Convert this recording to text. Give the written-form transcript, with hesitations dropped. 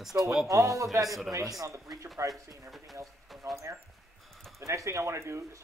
So with all of that Tor broken ist, oder was? information On the breach of privacy and everything else that's going on there, the next thing I want to do is